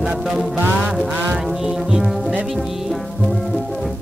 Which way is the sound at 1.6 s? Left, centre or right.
Centre.